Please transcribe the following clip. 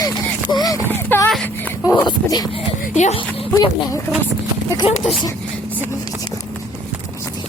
А, Господи, я уявляю якраз. Екран точно все.